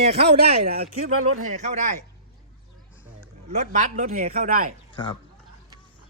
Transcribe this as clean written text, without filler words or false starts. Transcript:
เข้าได้นะคิดว่ารถแห่เข้าได้ รถบัสรถแห่เข้าได้ ครับ